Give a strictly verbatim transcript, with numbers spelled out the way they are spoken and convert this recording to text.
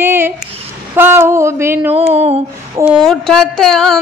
पहु बिनु उठत।